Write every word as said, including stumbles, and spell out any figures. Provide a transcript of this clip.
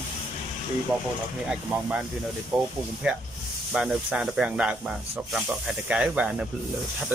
ពីបងប្អូនអរគ្នាអាចកម្មង់បានគឺនៅដេប៉ូភូមិកុម្ភៈបាទនៅផ្សារត្រពាំងដើកបាទស្រុកត្រាំកក់ខេត្តតាកែវបាទនៅស្ថិត។